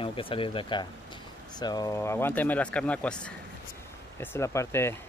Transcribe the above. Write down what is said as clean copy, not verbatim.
Tengo que salir de acá. So, aguántenme las carnacuas. Esta es la parte.